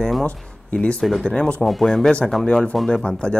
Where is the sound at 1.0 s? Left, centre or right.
Centre.